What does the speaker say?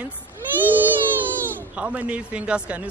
Me. How many fingers can you